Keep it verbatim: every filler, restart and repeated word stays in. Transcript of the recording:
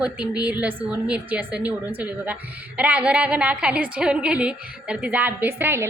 कोथिंबीर, लसूण, मिरची असं निवडून सगळी बघा राग राग ना खालीच ठेवून गेली. तर तिचा अभ्यास राहिलेला.